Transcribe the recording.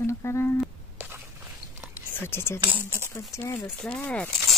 Buni qarang. Suv chechadigan topqancha, do'stlar.